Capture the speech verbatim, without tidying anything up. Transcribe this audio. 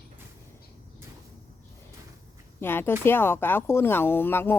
หญ้าตัวเสียออกก็เอาคูนเหงามักโม